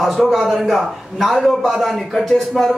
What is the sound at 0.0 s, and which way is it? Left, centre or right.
A man's voice, centre.